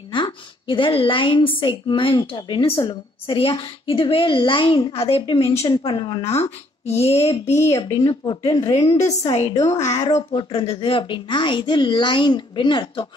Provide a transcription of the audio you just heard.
அப்படின்னா இதை line segment அப்படின்னு சொல்லுவோம். சரியா? இதுவே லைன் அதை எப்படி மென்ஷன் பண்ணுவோம்னா ஏபி அப்படின்னு போட்டு ரெண்டு சைடும் ஆரோ போட்டிருந்தது அப்படின்னா இது லைன் அப்படின்னு அர்த்தம்.